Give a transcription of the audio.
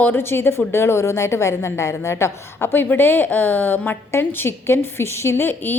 Order ചെയ്ത ഫുഡുകൾ ഓരോന്നായിട്ട് വരുന്നുണ്ടായിരുന്നു കേട്ടോ. അപ്പോൾ ഇവിടെ മട്ടൺ, ചിക്കൻ, ഫിഷിൽ ഈ